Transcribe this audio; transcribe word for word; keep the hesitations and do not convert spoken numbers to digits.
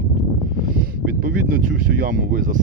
Відповідно, цю всю яму ви.